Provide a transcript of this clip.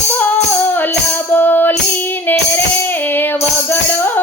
બોલ બોલીને રે વગડો.